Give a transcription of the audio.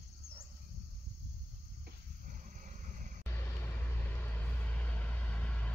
(no speech)